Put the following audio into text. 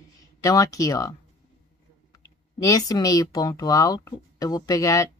Então, aqui, ó, nesse meio ponto alto, eu vou pegar